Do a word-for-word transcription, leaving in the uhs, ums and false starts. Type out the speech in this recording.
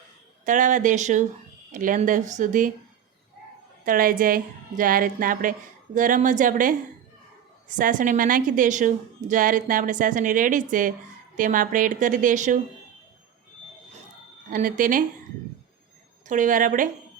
તળાવા દઈશું, એટલે અંદર સુધી તળાઈ જાય. જો આ રીતના આપણે ગરમ જ આપણે સાસણીમાં નાખી દઈશું. જો આ રીતના આપણે સાસણી રેડી છે, તેમાં આપણે એડ કરી દઈશું અને તેને થોડીવાર આપણે.